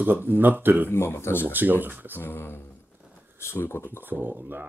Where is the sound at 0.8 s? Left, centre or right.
Left.